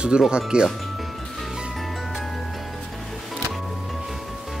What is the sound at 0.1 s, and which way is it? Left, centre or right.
Speech, right.